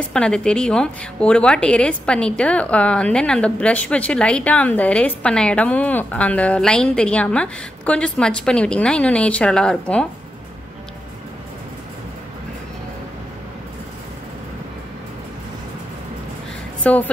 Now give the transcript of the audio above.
பண்ணது தெரியும். ஒரு வாட்டி எரேஸ் பண்ணிவிட்டு அண்ட் then அந்த ப்ரஷ் வச்சு லைட்டாக அந்த எரேஸ் பண்ண இடமும் அந்த லைன் தெரியாமல் கொஞ்சம் ஸ்மச் பண்ணி விட்டிங்கன்னா இன்னும் நேச்சுரலாக இருக்கும். ஸோ.